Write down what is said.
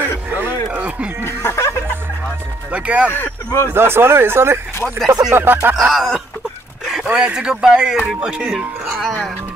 I can't. No, swallow it, swallow it. Fuck that shit. Oh yeah, I took a bite and fucking.